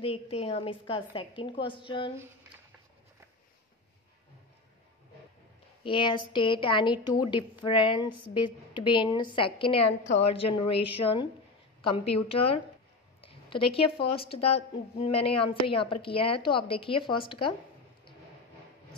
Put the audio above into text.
देखते हैं हम इसका सेकंड क्वेश्चन। ये है state any two difference between second and third generation computer. तो देखिए फर्स्ट the मैंने आंसर यहाँ पर किया है, तो आप देखिए फर्स्ट का।